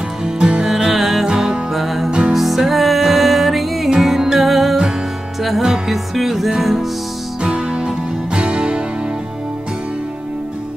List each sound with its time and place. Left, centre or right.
0.2 s music: centre
1.2 s music: centre
1.7 s music: centre
2.0 s music: right
2.3 s music: centre
5.6 s music: centre
7.4 s music: right